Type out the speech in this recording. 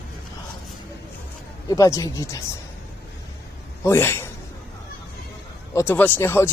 I będzie gites. Ojej. O to właśnie chodzi.